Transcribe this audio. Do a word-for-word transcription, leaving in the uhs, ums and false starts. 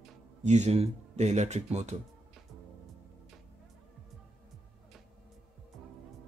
using the electric motor.